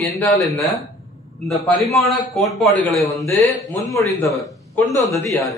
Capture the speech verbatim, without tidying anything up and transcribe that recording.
என்றால் என்ன? இந்த பரிமாண கோட்பாடுகளை வந்து முன்மொழிந்தவர், கொண்டு வந்தது யாரு?